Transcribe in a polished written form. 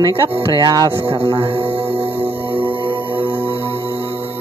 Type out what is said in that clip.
का प्रयास करना है।